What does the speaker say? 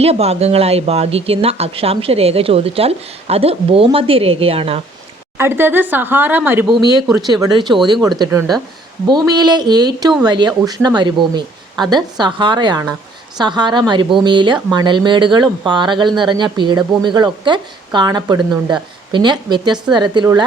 ഭാഗങ്ങളായി ഭാഗിക്കുന്ന അക്ഷാംശ രേഖ ചോദിച്ചാൽ അത് ഭൂമധ്യരേഖയാണ്. അടുത്തത് സഹാറ മരുഭൂമിയെക്കുറിച്ച് ഇവിടെ ഒരു ചോദ്യം കൊടുത്തിട്ടുണ്ട്. ഭൂമിയിലെ ഏറ്റവും വലിയ ഉഷ്ണ മരുഭൂമി അത് സഹാറയാണ്. സഹാറ മരുഭൂമിയിൽ മണൽമേടുകളും പാറകൾ നിറഞ്ഞ പീഠഭൂമികളൊക്കെ കാണപ്പെടുന്നുണ്ട്. പിന്നെ വ്യത്യസ്ത തരത്തിലുള്ള